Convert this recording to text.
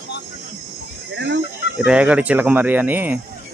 రేగడి చిలకమర్రి అని.